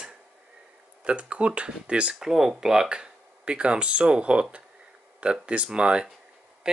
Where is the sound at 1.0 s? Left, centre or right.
Centre.